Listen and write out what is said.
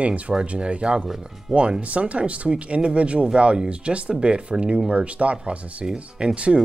Things for our genetic algorithm. One, sometimes tweak individual values just a bit for new merge thought processes. And two,